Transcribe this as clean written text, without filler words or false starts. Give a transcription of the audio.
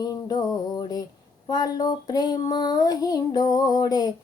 હિંડોળે, વાલો પ્રેમ હિંડોળે.